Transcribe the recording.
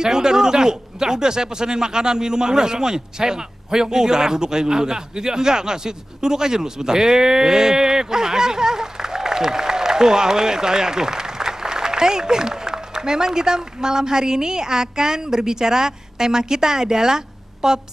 Udah duduk dulu. Udah saya pesenin makanan, minuman, udah semuanya. Saya hoyong di Udah duduk aja dulu deh. Enggak, duduk aja dulu sebentar. Kumaha sih? Tuh awewe tuh aya tuh. Baik. Memang kita malam hari ini akan berbicara, tema kita adalah pop.